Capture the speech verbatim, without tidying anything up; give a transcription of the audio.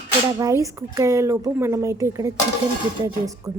ఇక్కడ rice cook అయ్యేలోపు మనమైతే ఇక్కడ చికెన్ ప్రిపేర్ చేసుకుందాం.